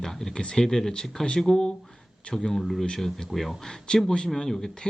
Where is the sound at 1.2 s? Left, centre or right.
Left.